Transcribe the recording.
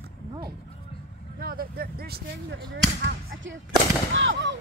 No. No, they're standing there. They're in the house. I can't. Oh!